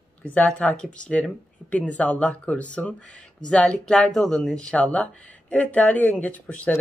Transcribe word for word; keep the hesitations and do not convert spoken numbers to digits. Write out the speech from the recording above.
Güzel takipçilerim, hepinizi Allah korusun. Güzelliklerde olun inşallah. Evet değerli yengeç burçları.